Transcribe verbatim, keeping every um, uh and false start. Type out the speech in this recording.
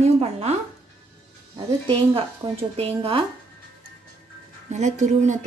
பண்ணலாம். அது தேங்காய், கொஞ்சம் தேங்காய் நல்லா துருவின.